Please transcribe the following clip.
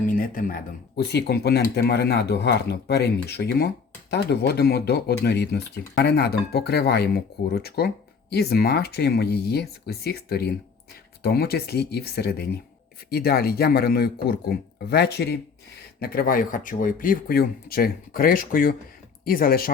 Замінити медом. Усі компоненти маринаду гарно перемішуємо та доводимо до однорідності. Маринадом покриваємо курочку і змащуємо її з усіх сторін, в тому числі і всередині. В ідеалі я мариную курку ввечері, накриваю харчовою плівкою чи кришкою і залишаю.